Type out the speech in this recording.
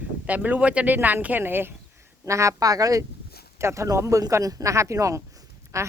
แต่ไม่รู้ว่าจะได้นานแค่ไหน นะคะป้าก็เลย จะถนอมเบิงก่อนนะคะพี่น้อง อ่ะ